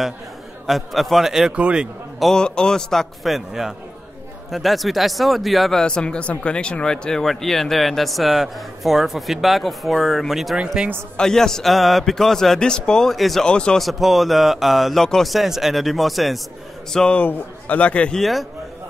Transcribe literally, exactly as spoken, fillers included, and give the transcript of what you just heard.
I, I found air cooling, all, all stock fan, yeah. That's sweet. I saw you have uh, some some connection right, uh, right here and there, and that's uh, for for feedback or for monitoring things. Uh, yes, uh, because uh, this board is also support uh, uh, local sense and remote sense. So uh, like uh, here,